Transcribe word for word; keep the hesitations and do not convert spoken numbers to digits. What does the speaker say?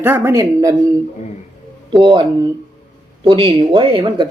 ถ้าไม่เน้นอัน อืม ตัวอันตัวนี้นี่โอ้ยมันก็